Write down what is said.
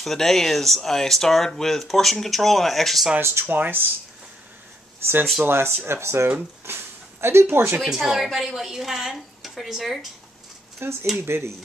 For the day is I started with portion control and I exercised twice since the last episode. I did portion control. Can we tell everybody what you had for dessert? It was itty bitty.